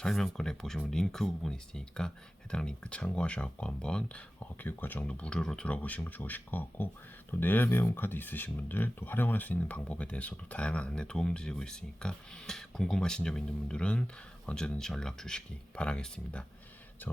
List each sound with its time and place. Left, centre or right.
0.0 s speech: centre
4.6 s speech: left